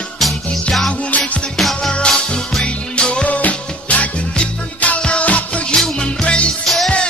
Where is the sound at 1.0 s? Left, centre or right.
Left.